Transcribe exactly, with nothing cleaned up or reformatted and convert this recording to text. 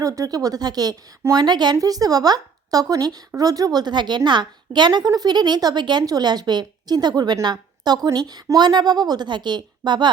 রৌদ্রকে বলতে থাকে, ময়নার জ্ঞান ফিরছে বাবা? তখনই রৌদ্র বলতে থাকে, না, জ্ঞান এখনো ফিরেনি, তবে জ্ঞান চলে আসবে, চিন্তা করবেন না। তখনই ময়নার বাবা বলতে থাকে, বাবা।